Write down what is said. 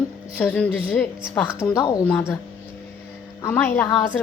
Sözün düzü vaxtımda olmadı. Amma elə hazır.